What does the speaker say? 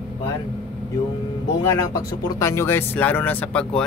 Yung bunga ng pagsuporta nyo guys, lalo na sa pagkuhan.